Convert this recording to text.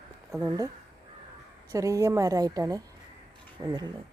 അതുകൊണ്ട് ചെറിയ മരമായിട്ടാണ് വന്നിട്ടുള്ളത്.